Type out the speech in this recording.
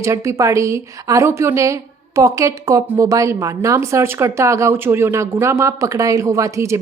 ઝડપી પાડી આરોપીઓને પોકેટ કોપ મોબાઈલમાં નામ સર્ચ કરતા અગાઉ ચોરીઓના ગુનામાં પકડાયેલ હોવાથી જે.